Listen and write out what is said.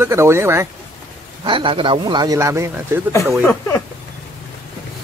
Cái đùi nha các bạn. Thái là cái đầu muốn làm gì làm đi, xử cái đùi.